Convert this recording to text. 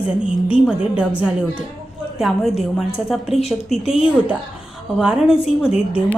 हिंदीमध्ये डब झाले होते. त्यामुळे देवमाणसाचा प्रेक्षक तिथेही होता. वाराणसीमध्ये.